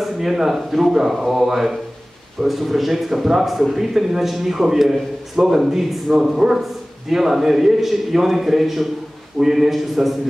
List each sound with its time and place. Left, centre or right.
0.0 s a man's voice: centre